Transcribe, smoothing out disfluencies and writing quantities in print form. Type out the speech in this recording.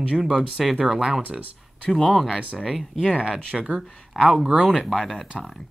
Junebug to save their allowances. Too long, I say. Yeah, sugar. Outgrown it by that time.